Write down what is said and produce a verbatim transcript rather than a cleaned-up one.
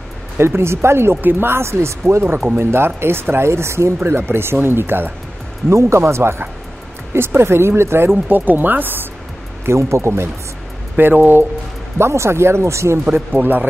El principal y lo que más les puedo recomendar es traer siempre la presión indicada, nunca más baja. Es preferible traer un poco más que un poco menos. Pero vamos a guiarnos siempre por la